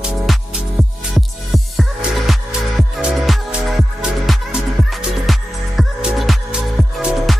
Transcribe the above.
(no speech)